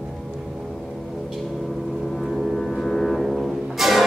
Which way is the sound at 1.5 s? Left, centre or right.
Centre.